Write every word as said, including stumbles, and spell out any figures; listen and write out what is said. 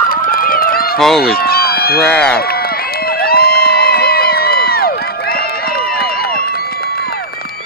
Holy crap.